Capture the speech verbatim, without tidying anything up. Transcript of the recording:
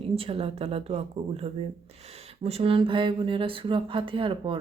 ইনশাআল্লাহ তাআলা দোয়া কবুল হবে। মুসলমান ভাই বোনেরা, সূরা ফাতিহার পর।